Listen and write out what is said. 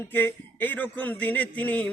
এইরকম দিনে তিনি।